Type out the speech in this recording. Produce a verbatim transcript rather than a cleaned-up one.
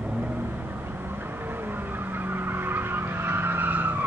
(no speech)